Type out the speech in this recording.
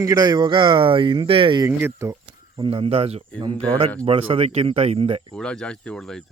ಗಿಡ ಇವಾಗ ಹಿಂದೆ ಹೆಂಗಿತ್ತು ಒಂದು ಅಂದಾಜು, ನಮ್ಮ ಪ್ರಾಡಕ್ಟ್ ಬಳಸೋದಕ್ಕಿಂತ ಹಿಂದೆ? ಹುಳ ಜಾಸ್ತಿ ಹೊಡೆದೈತೆ.